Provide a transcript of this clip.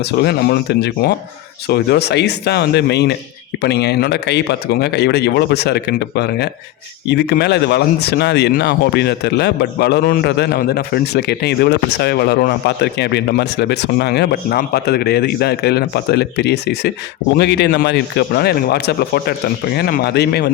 சொல்லுங்கள், நம்மளும் தெரிஞ்சுக்குவோம். ஸோ இதோட சைஸ் தான் வந்து மெயின். இப்போ நீங்கள் என்னோடய கை பார்த்துக்கோங்க, கையை விட எவ்வளோ பெருசாக இருக்குன்ட்டு பாருங்கள். இதுக்கு மேலே இது வளர்ந்துச்சுன்னா அது என்ன ஆகும் அப்படின்றது தெரில. பட் வளருன்றதை நான் ஃப்ரெண்ட்ஸில் கேட்டேன், இதை விட பெருசாகவே வளரும், நான் பார்த்துருக்கேன் அப்படின்ற மாதிரி சில பேர் சொன்னாங்க. பட் நான் பார்த்தது கிடையாது. இதான் இருக்கிறதுல நான் பார்த்ததுல பெரிய சைஸு. உங்ககிட்ட இந்த மாதிரி இருக்குது அப்படின்னா எனக்கு வாட்ஸ்அப்பில் ஃபோட்டோ எடுத்து அனுப்புங்க. நம்ம அதையுமே வந்து.